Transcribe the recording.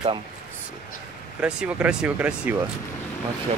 Там красиво, красиво, красиво. Вообще.